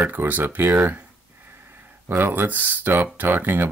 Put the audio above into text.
It goes up here. Well, let's stop talking about.